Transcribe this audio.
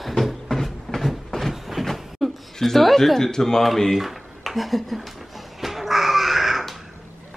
She's addicted to mommy.